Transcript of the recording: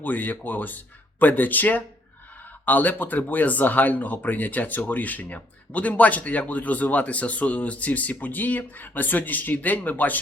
Якогось ПДЧ, але потребує загального прийняття цього рішення. Будемо бачити, як будуть розвиватися ці всі події. На сьогоднішній день ми бачимо.